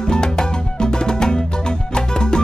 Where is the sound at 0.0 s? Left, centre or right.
Centre.